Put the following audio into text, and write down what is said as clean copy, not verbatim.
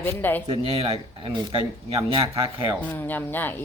เป็นใด เส้นใหญ่หลายอันนี้ก็ยำยากคาแขว ยำยาก.